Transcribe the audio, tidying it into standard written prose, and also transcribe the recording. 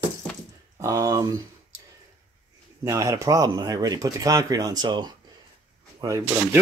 Now I had a problem, and I already put the concrete on, so what I'm